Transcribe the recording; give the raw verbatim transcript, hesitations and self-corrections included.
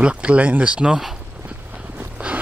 Black line in the snow.